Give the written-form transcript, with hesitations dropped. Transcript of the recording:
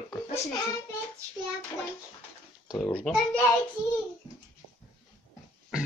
Пошлите. Опять шляпкой. Осторожно. Опять.